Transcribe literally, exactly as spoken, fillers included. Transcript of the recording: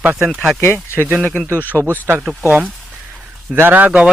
Percent থাকে, সেই জন্য কিন্তু সবুজটা একটু কম। যারা গবাদি।